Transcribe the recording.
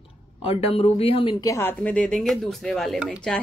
और डमरू भी हम इनके हाथ में दे देंगे दूसरे वाले में, चाहे।